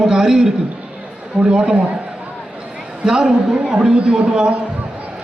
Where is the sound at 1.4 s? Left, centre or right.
Right.